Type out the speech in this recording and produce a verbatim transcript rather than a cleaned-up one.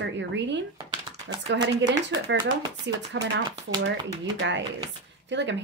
Your reading. Let's go ahead and get into it, Virgo. Let's see what's coming out for you guys. I feel like I'm